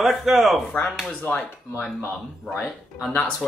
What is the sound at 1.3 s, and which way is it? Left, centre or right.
Speech, left.